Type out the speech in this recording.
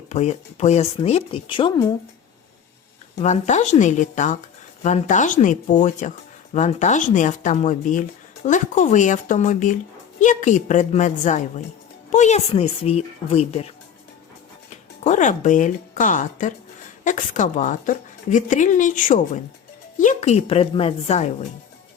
Пояснити чому. Вантажний літак, вантажний потяг, вантажний автомобіль, легковий автомобіль. Який предмет зайвий? Поясни свій вибір. Корабель, катер, екскаватор, вітрильний човен. Який предмет зайвий?